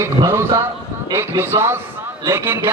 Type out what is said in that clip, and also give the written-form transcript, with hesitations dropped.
एक भरोसा, एक विश्वास, लेकिन।